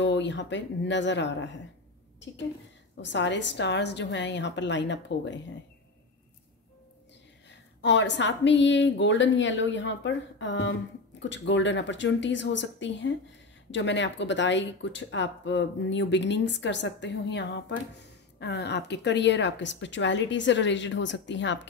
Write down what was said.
यहाँ पे नज़र आ रहा है, ठीक है। तो सारे स्टार्स जो हैं यहाँ पर लाइन अप हो गए हैं। और साथ में ये गोल्डन येलो यहाँ पर कुछ गोल्डन अपॉर्चुनिटीज़ हो सकती हैं जो मैंने आपको बताई। कुछ आप न्यू बिगनिंग्स कर सकते हो यहाँ पर, आपके करियर, आपके स्पिरिचुअलिटी से रिलेटेड हो सकती हैं, आपके।